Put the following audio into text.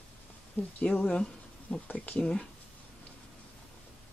Сделаю вот такими.